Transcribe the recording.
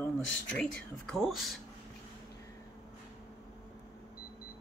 On the street, of course.